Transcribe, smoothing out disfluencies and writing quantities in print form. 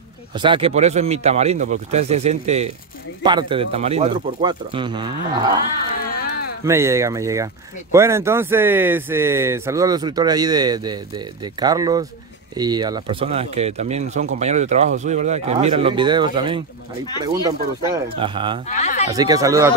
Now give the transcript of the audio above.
O sea que por eso es mi tamarindo, porque usted se siente parte de Tamarindo. 4x4. Me llega, me llega. Bueno, entonces, saludos a los suscriptores allí de Carlos y a las personas que también son compañeros de trabajo suyo, ¿verdad? Que miran los videos también. Ahí preguntan por ustedes. Ajá. Así que saludos a